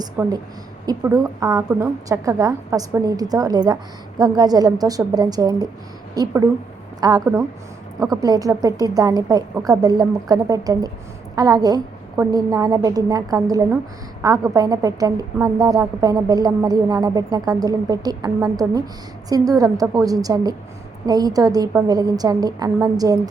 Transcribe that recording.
చేసుకోండి. ఇప్పుడు ఆ ఆకును చక్కగా పసుపు నీటితో లేదా గంగాజలంతో శుభ్రం చేయండి. ఇప్పుడు ఆకును ఒక ప్లేట్లో పెట్టి దానిపై ఒక బెల్లం ముక్కను పెట్టండి. అలాగే కొన్ని నానబెట్టిన కందులను ఆకుపైన పెట్టండి. మందార ఆకుపైన బెల్లం మరియు నానబెట్టిన కందులను పెట్టి హనుమంతుడిని సింధూరంతో పూజించండి. నెయ్యితో దీపం వెలిగించండి. హనుమాన్ జయంతి.